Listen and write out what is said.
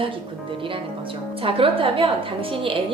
이야기꾼들이라는 거죠. 자, 그렇다면 당신이